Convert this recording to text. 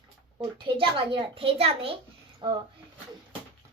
대자가 아니라 대자네.